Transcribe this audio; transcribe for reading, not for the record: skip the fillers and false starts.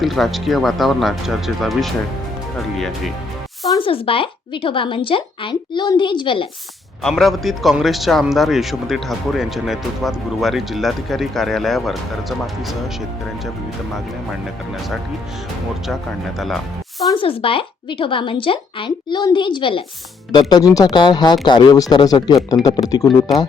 राजकीय वातावरणात चर्चेचा विषय ठरली आहे. Sponsors by Vithoba Manchan and Londhe Jewellers. अमरावतीत काँग्रेसच्या आमदार यशोमती ठाकूर यांच्या नेतृत्वात गुरुवारी जिल्हाधिकारी कार्यालयावर कर्जमाफीसह शेतकऱ्यांच्या विविध मागण्या मान्य करण्यासाठी मोर्चा काढण्यात आला. Sponsors by Vithoba Manchan and Londhe Jewellers. दत्ताजींचा काळ हा कार्यविस्तारासाठी अत्यंत प्रतिकूल होता.